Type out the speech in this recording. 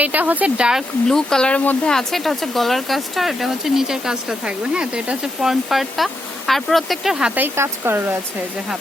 এটা হচ্ছে dark blue কালারের মধ্যে আছে। এটা হচ্ছে গলার কাজটা, এটা হচ্ছে নিচের কাজটা থাকবে। হ্যাঁ, তো এটা হচ্ছে ফ্রন্ট পার্টটা, আর প্রত্যেকটার হাতেই কাজ করা রয়েছে, যে।